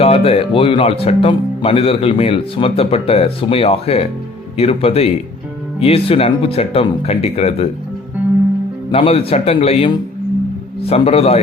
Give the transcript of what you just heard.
ஓய்வு நாள் சட்டம் மனிதர்கள் மேல் சுமத்தப்பட்ட சுமையாக இருப்பதை இயேசுவின் அன்பு சட்டம் கண்டிக்கிறது. நமது சட்டங்களையும் சம்பிரதாய.